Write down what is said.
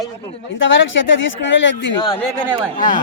ఇంతవరకు శ్రద్ధ తీసుకునే లేదు దీన్ని. లేకనే.